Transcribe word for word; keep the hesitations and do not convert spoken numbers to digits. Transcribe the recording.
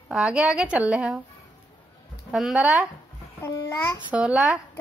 आगे आगे चल रहे हो। पंद्रह, सोलह।